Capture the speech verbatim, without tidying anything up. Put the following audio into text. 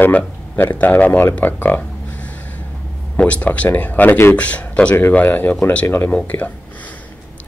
Kolme erittäin hyvää maalipaikkaa muistaakseni. Ainakin yksi tosi hyvä ja jokunen siinä oli muukin. Ja